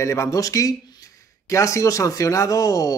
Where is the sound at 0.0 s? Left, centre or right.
Left.